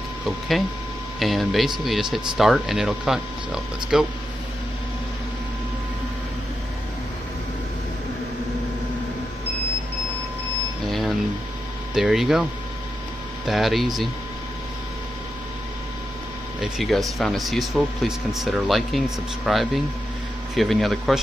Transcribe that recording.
Okay, and basically just hit start and it'll cut. So let's go. And there you go. That easy. If you guys found this useful, please consider liking, subscribing. If you have any other questions,